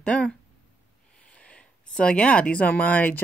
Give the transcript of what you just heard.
There. So yeah, these are my